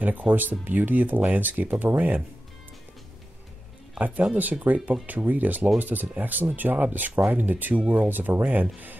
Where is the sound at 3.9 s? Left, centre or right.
Right.